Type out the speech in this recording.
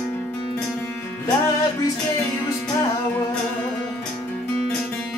Libraries gave us power.